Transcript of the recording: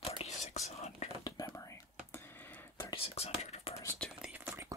3600 memory. 3600 refers to the frequency.